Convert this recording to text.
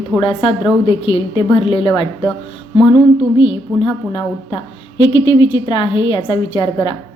थोडासा द्रव देखील ते भरलेलं वाटतं, म्हणून तुम्ही पुन्हा पुन्हा उठता. हे किती विचित्र आहे याचा विचार करा.